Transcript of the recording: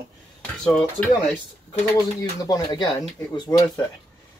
So to be honest, because I wasn't using the bonnet again, it was worth it.